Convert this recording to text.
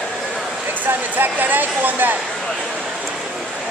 Next time you attack that ankle on that.